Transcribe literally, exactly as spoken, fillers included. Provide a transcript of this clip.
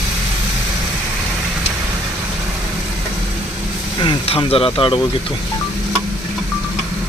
हम्म, थांब जरा, आता आडवं घेतो.